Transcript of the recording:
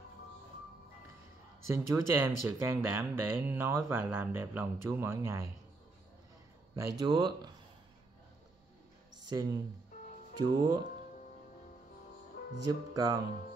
Xin Chúa cho em sự can đảm để nói và làm đẹp lòng Chúa mỗi ngày. Lạy Chúa, xin Chúa giúp con.